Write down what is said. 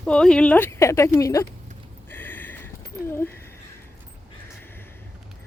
Oh, he will not attack me, no?